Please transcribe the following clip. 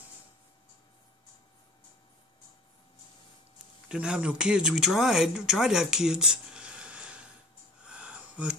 Didn't have no kids. We tried to have kids, but